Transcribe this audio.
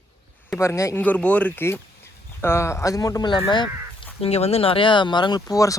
பாருங்கள், இங்கே ஒரு போர் இருக்குது. அது மட்டும் இல்லாமல் இங்கே வந்து நிறையா மரங்கள், பூவரச.